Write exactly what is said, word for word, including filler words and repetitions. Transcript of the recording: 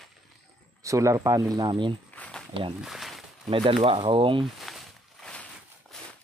Solar panel namin. Ayan. May dalawa akong.